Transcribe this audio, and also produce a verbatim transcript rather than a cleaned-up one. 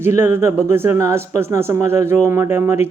જિલ્લા તથા બગસરાના આસપાસના સમાચાર જોવા માટે અમારી.